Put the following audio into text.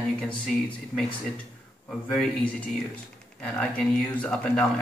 And you can see it makes it very easy to use. And I can use the up and down.